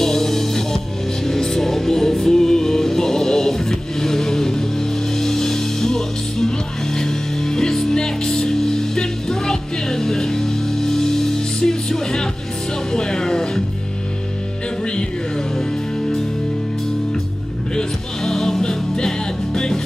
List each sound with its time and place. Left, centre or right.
0.0 s music: centre
14.9 s music: left
17.7 s music: centre